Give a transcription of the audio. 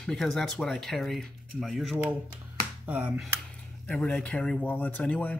because that's what I carry in my usual everyday carry wallets anyway.